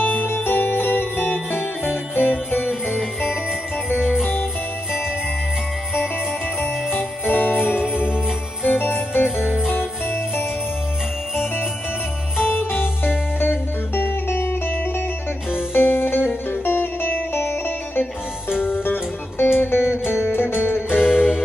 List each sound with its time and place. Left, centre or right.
0.0 s music: left
4.0 s music: centre
6.6 s jingle bell: left
12.4 s music: left
20.9 s music: centre